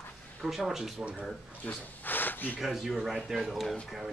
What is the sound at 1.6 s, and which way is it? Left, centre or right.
Speech, left.